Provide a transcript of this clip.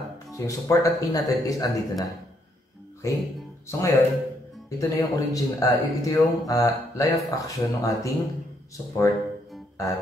So, yung support at A natin is andito na. Okay? So, ngayon, ito na yung origin, ito yung line of action ng ating support at